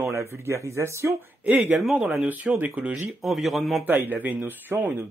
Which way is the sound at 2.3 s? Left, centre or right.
Right.